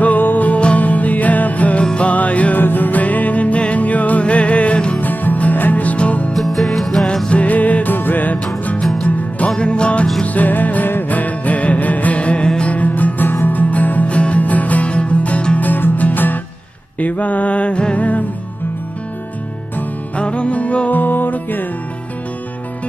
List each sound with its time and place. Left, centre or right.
0.0 s music: left
5.0 s music: left
6.3 s music: centre
7.2 s music: left
9.6 s music: centre
20.2 s music: centre